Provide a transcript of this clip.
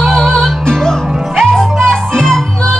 Está haciendo.